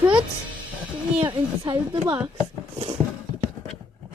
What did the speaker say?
Put the ear inside of the box.